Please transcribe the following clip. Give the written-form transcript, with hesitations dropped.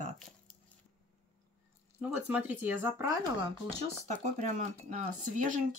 Ну вот, смотрите, я заправила. Получился такой прямо свеженький.